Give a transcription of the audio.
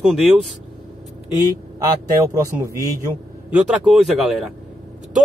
Com Deus e até o próximo vídeo. E outra coisa, galera.